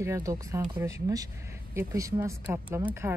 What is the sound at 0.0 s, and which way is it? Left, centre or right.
Speech, centre.